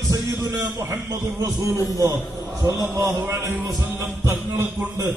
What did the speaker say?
സയ്യിദുനാ മുഹമ്മദുർ റസൂലുള്ളാഹി സ്വല്ലല്ലാഹു അലൈഹി വസല്ലം തങ്ങളെ കൊണ്ട്.